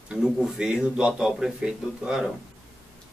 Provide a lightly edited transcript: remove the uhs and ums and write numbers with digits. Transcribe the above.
No governo do atual prefeito, Dr. Arão.